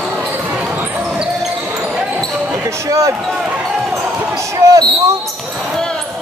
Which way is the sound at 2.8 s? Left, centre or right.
Right.